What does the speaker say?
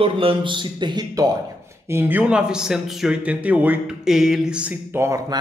Tornando-se território. Em 1988, ele se torna